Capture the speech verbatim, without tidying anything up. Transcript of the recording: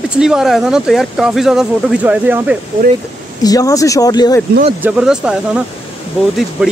पिछली बार आया था ना तो यार काफ़ी ज़्यादा फोटो खिंचवाए थे यहाँ पे, और एक यहाँ से शॉट लिया था, इतना ज़बरदस्त आया था ना, बहुत ही बढ़िया।